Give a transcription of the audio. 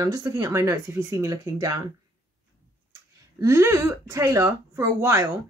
I'm just looking at my notes if you see me looking down. Lou Taylor, for a while,